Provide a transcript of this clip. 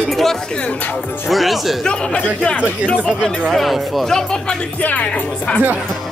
Where is it? Jump up on the car. It's like in the fucking driveway. Oh, fuck. Jump up on the car.